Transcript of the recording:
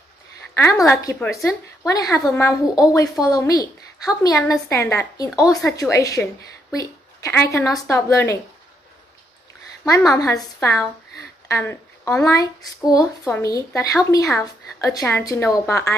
I'm a lucky person when I have a mom who always follow me, help me understand that in all situations, I cannot stop learning. My mom has found an online school for me that helped me have a chance to know about.